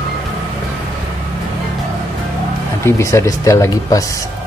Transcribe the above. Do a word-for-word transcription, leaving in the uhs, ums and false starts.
Nanti bisa di setel lagi pas.